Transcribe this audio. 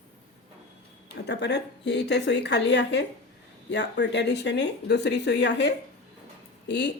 आता परत ही इथे सुई खाली आहे, या उलट्या दिशेने दुसरी सुई आहे ही.